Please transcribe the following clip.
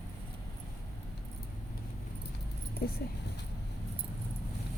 This.